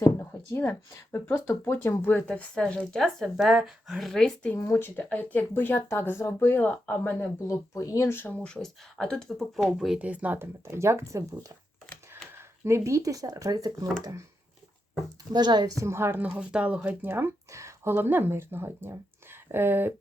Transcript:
Сильно хотіли, ви просто потім будете все життя себе гризти і мучити. А от якби я так зробила, а в мене було б по-іншому щось. А тут ви попробуєте і знатимете, як це буде. Не бійтеся ризикнути. Бажаю всім гарного, вдалого дня, головне, мирного дня.